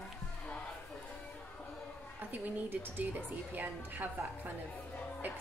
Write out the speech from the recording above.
I think we needed to do this EP and have that kind of